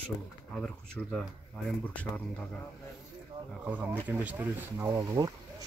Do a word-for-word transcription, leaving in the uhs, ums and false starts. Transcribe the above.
Ушул азыркы учурда Оренбург шаарындагы калган мекендештерибиздин абалы оор.